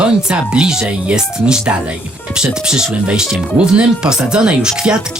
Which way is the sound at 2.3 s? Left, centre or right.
Centre.